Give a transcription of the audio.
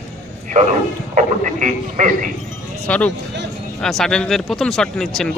স্বরূপ, অপরদিকে মেসি। স্বরূপ সাডেনদের প্রথম শট নিচ্ছেন।